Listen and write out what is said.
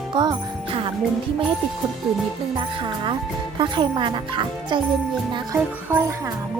ก็หามุมที่ไม่ให้ติดคนอื่นนิดนึงนะคะ ถ้าใครมานะคะใจเย็นๆนะ ค่อยๆหามุม